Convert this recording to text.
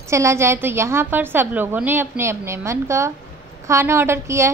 चला जाए। तो यहाँ पर सब लोगों ने अपने अपने मन का खाना ऑर्डर किया।